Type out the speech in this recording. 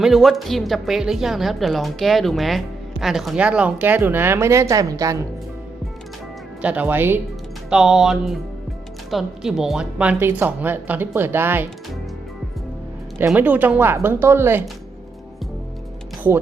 ไม่รู้ว่าทีมจะเป๊ะหรือยังนะครับ เดี๋ยวลองแก้ดูไหมเดี๋ยวขออนุญาตลองแก้ดูนะ ไม่แน่ใจเหมือนกัน จัดเอาไว้ตอนกี่โมงวะประมาณตี 2อะตอนที่เปิดได้ แต่ไม่ดูจังหวะเบื้องต้นเลย โห。